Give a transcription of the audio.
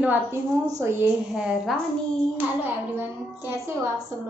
मिलवाती हूँ। सो ये है रानी। हेलो एवरीवन, कैसे हो आप सब लोग?